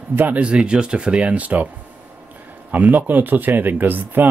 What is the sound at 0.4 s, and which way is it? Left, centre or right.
Speech, centre.